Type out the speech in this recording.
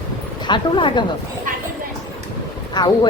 ખાટું લાગે હ. આવું.